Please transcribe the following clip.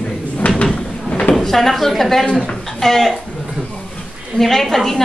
שאנחנו נקבל, נראה את הדין.